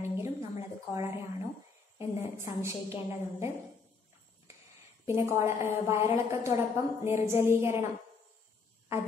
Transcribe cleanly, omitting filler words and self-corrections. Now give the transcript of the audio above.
നമ്മളത് കോളറയാണോ എന്ന് സംശയിക്കേണ്ടതുണ്ട്. പിന്നെ വയറിളക്കത്തോടൊപ്പം നിർജ്ജലീകരണം.